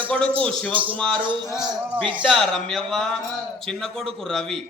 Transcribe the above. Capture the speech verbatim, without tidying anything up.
కొడుకు శివకుమారు, బిడ్డ రమ్యవ్వ, చిన్న కొడుకు రవి.